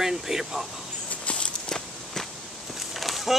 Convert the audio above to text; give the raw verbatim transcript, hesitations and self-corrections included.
Friend Peter Popoff.